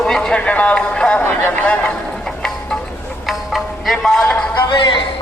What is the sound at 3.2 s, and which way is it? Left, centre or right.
Music, centre.